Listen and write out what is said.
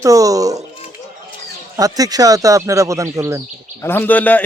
তো আর্থিক সহায়তা আপনারা প্রদান করলেন। আলহামদুলিল্লাহ।